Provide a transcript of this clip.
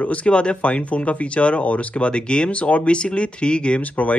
उसके बाद है फाइंड फोन का फीचर और उसके बाद है गेम्स, और basically 3 games provide.